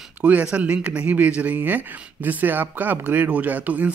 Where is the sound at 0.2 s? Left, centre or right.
Right.